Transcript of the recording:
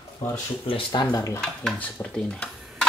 Power supply standar lah yang seperti ini.